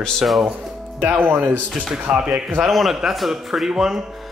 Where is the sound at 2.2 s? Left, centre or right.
Centre.